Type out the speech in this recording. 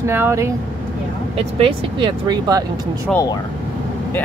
Yeah. It's basically a 3-button controller. It